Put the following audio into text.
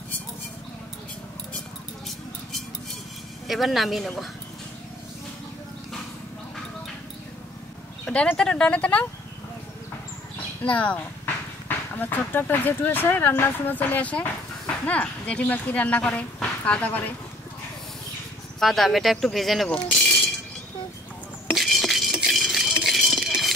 এবার নামিয়ে নেব। ডানেতে ডানেতে নাও নাও। আমার ছোট্ট একটা জেঠু এসে রান্নার সময় চলে আসে না, জেঠিমা কি রান্না করে, খাওয়া দাওয়া করে। বাদাম এটা একটু ভেজে নেব।